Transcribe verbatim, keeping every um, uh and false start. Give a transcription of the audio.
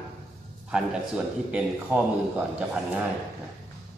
พันจากส่วนที่เป็นข้อมือก่อนจะพันง่ายนะ